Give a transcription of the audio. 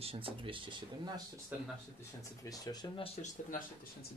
217, 14 218, 14.